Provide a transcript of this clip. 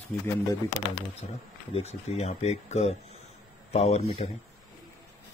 इसमें भी अंदर भी पड़ा है बहुत सारा, देख सकते हैं। यहाँ पे एक पावर मीटर है।